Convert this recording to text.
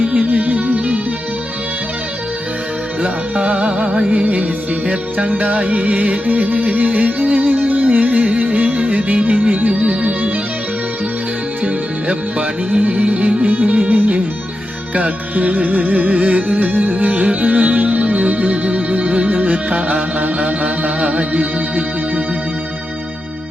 ละอ้ายสิเฮ็ดจั่งใดดี เจ็บกว่านี้ก็คือตาย